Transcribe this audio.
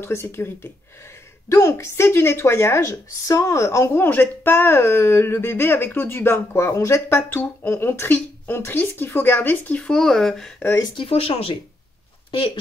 Sécurité. Donc, c'est du nettoyage sans... En gros, on jette pas le bébé avec l'eau du bain, quoi. On jette pas tout, on trie. On trie ce qu'il faut garder, ce qu'il faut et ce qu'il faut changer. Et